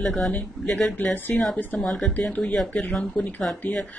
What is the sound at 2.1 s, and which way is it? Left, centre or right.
Speech, left.